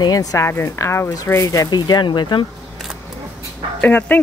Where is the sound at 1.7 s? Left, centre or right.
Left.